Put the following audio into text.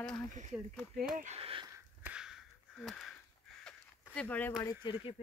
वहाँ के चीड़ के पेड़, इतने बड़े बड़े चीड़ के पेड़।